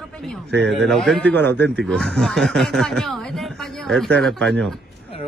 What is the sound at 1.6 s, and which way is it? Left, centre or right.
Speech, right.